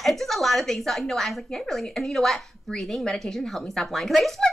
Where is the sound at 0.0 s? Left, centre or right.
Centre.